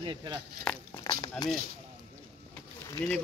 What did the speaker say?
हामी।